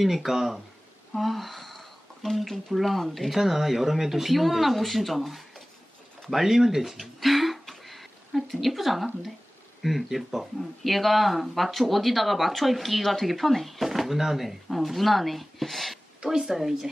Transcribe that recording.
니까. 아, 그건 좀 곤란한데. 괜찮아. 여름에도 비 오는 날 못 신잖아. 말리면 되지. 하여튼 예쁘지 않아 근데? 응, 예뻐. 응. 얘가 어디다가 맞춰 입기가 되게 편해. 무난해. 어, 무난해. 또 있어요 이제.